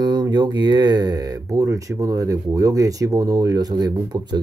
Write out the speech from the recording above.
여기에 뭐를 집어넣어야 되고 여기에 집어넣을 녀석의 문법적.